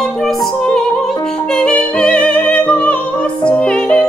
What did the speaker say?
Your soul, they leave us.